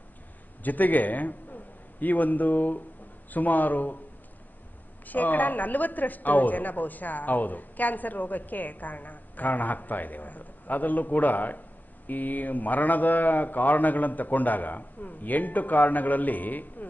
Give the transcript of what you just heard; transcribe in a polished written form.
ಜೊತೆಗೆ ಈ ಒಂದು ಸುಮಾರು 40% ಜನ ಬಹುಶಃ ಕ್ಯಾನ್ಸರ್ ರೋಗಕ್ಕೆ ಕಾರಣ ಆಗ್ತಾ ಇದೆ. ಅದರಲ್ಲೂ ಕೂಡ ಈ ಮರಣದ ಕಾರಣಗಳನ್ನು ತಗೊಂಡಾಗ 8 ಕಾರಣಗಳಲ್ಲಿ.